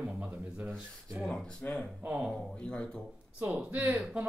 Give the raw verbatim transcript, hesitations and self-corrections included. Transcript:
もまだ珍しくて。そうなんですね。うん、意外と。そうで、この。